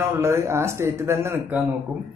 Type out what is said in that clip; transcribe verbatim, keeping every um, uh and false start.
ഉള്ളത് ആ സ്റ്റേറ്റ് തന്നെ നിൽക്കാൻ നോക്കും.